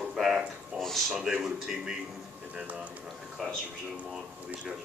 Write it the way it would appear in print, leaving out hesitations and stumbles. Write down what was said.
We're back on Sunday with a team meeting, and then I think classes resume on, well, these guys.